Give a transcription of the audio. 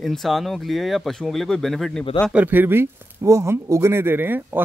इंसानों के लिए या पशुओं के लिए कोई बेनिफिट नहीं पता, पर फिर भी वो हम उगने दे रहे हैं और।